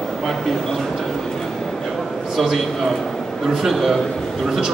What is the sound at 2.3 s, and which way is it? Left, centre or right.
Speech, centre.